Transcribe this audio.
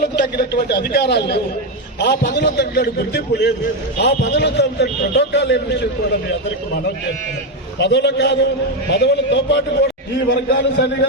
తగ్గినటువంటి అధికారాలు లేవు, ఆ పదవులకు తగ్గినటువంటి గుర్తింపు లేదు, ఆ పదవులకు తగ్గినటువంటి ప్రోటోకాల్ లేని విషయం కూడా మీ అందరికీ మనం చేస్తున్నాం. పదవులు కాదు, పదవులతో పాటు కూడా ఈ వర్గాలు సరిగా.